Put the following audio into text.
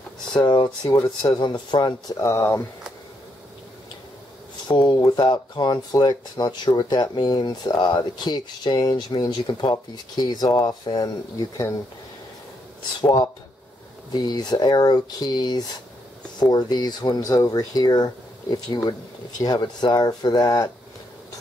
So let's see what it says on the front. Full without conflict. Not sure what that means. The key exchange means you can pop these keys off and you can swap these arrow keys for these ones over here if you have a desire for that.